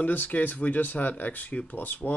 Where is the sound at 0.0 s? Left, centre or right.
Left.